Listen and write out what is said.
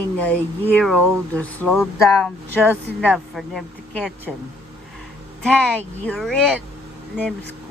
A year older, slowed down just enough for Nim to catch him. "Tag, you're it," Nim.